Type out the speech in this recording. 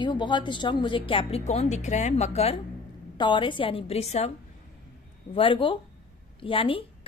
हूँ बहुत स्ट्रांग मुझे कैप्रिकॉर्न दिख रहे हैं, मकर, टॉरस यानी वृषभ, वर्गो यानी।